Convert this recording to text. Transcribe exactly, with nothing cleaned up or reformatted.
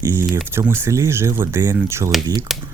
І в цьому селі жив один чоловік.